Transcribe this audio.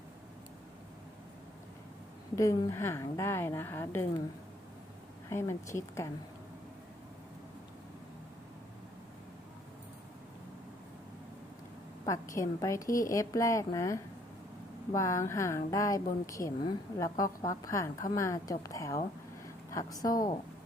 ดึงหางได้นะคะ ดึง ให้มันชิดกัน ปักเข็มไปที่ F แรกนะ วางห่างได้บนเข็ม แล้วก็ควักผ่านเข้ามาจบแถว ถักโซ่